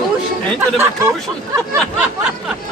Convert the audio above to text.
Entweder mit Kuschen.